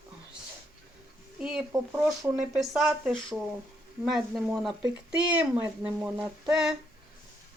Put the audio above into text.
Ось. І попрошу не писати, що мед не можна пекти, мед не можна те.